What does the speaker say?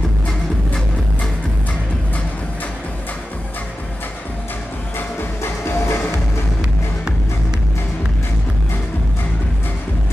(no speech)